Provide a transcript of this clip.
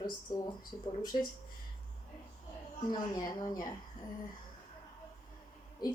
Prostu się poruszyć. No nie, no nie. I